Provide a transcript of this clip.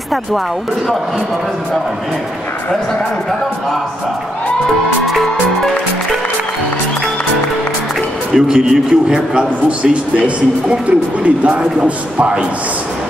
Estadual. Eu estou aqui para apresentar um evento para essa garotada massa. Eu queria que o recado vocês dessem com tranquilidade aos pais.